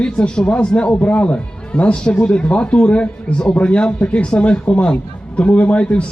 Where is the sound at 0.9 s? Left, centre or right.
Left.